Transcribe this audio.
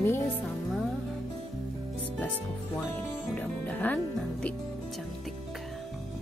Ini sama splash of white. Mudah-mudahan nanti cantik.